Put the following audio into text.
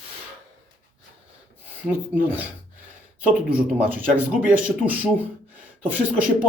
No, co tu dużo tłumaczyć? Jak zgubię jeszcze tłuszczu, to wszystko się